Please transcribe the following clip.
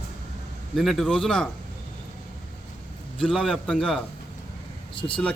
నిన్నటి రోజున జిల్లా వ్యాప్తంగా సిరిసిల్ల.